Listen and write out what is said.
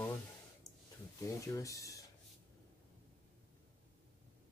On. Too dangerous.